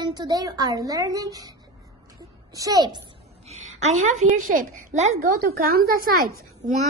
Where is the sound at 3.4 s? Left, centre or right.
Right.